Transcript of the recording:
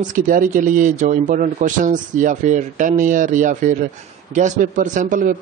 की तैयारी के लिए जो इम्पोर्टेंट क्वेश्चंस या फिर 10 ईयर या फिर gas paper, sample.